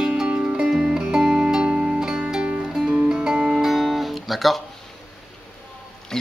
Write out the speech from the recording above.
D'accord?